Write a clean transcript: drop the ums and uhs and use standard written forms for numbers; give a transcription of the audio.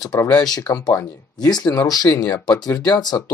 Управляющей компании. Если нарушения подтвердятся, то